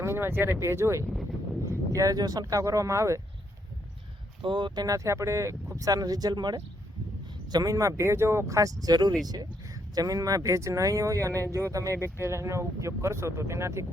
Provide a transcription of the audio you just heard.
જમીનમાં જ્યારે ભેજ હોય ત્યારે જો છંટકાવ કરવામાં આવે તો તેનાથી આપણે ખૂબ સારું રિઝલ્ટ મળે. જમીનમાં ભેજ હોવો ખાસ જરૂરી છે. જમીનમાં ભેજ નહીં હોય અને જો તમે બેક્ટેરિયાનો ઉપયોગ કરશો તો તેનાથી.